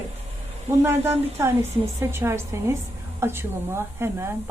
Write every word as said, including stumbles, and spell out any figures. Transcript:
Bunlardan bir tanesini seçerseniz açılıma hemen